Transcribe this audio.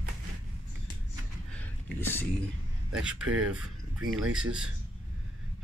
You can see the extra pair of green laces.